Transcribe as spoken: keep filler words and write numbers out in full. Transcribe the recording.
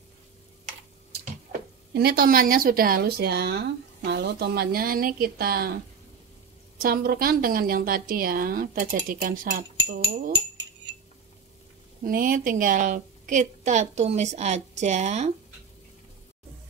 Ini tomatnya sudah halus ya. Lalu tomatnya ini kita campurkan dengan yang tadi ya, kita jadikan satu. Ini tinggal kita tumis aja.